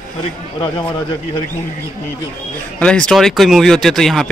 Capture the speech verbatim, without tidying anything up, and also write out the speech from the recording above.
हर एक राजा महाराजा की हर एक मूवी की शूटिंग यहीं पे होती है। मतलब हिस्टोरिक कोई मूवी होती है तो यहाँ पे।